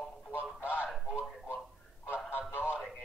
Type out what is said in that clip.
Valutare forse con la Sampdoria.